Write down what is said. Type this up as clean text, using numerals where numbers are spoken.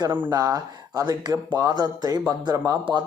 இருக்கணும்னா அதுக்கு பாதத்தை பத்திரமா பார்த்து.